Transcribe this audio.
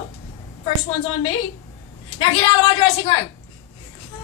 First one's on me. Now get out of my dressing room.